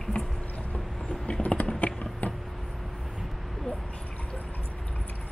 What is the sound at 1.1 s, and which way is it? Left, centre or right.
Typing, left.